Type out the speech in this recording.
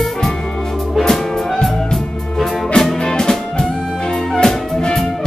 (no speech)